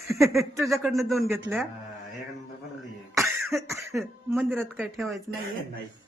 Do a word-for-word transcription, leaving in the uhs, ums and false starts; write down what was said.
तुझ्याकडनं दोन घेतल्या. हा, एक नंबर बनवली. मंदिरात काय ठेवायचं नाहीये. नाही.